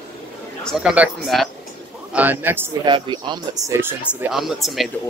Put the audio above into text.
So I'll come back from that. Next we have the omelet station. So the omelets are made to